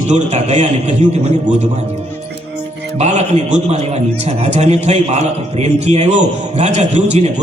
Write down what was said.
દોડતા ગયા અને કહ્યું કે મને ગોદમાં લ્યો. બાળકને ગોદમાં લેવાની ઈચ્છા રાજાને થઈ. બાળક પ્રેમથી આવ્યો. રાજા ધ્રુવજીને.